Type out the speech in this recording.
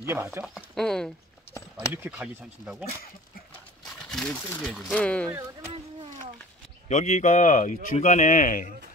이게 맞아? 응. 아, 이렇게 각이 잔친다고? 얘 땡겨야지. 응. 여기가 이 중간에.